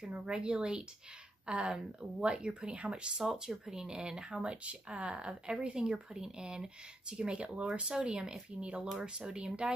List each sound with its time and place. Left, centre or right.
0.0 s speech: centre
3.2 s speech: centre